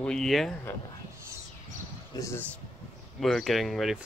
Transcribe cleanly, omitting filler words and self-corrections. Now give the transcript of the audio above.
Yeah, we're getting ready for